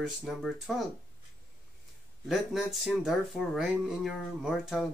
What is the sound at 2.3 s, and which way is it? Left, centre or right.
Speech, centre.